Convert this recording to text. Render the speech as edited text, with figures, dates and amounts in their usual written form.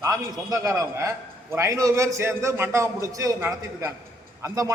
சாமிக்கு சொந்தக்காரவங்க ஒரு 500 பேர் சேர்ந்து மண்டபம் பிடிச்சி நடத்திட்டு இருக்காங்க. அந்த.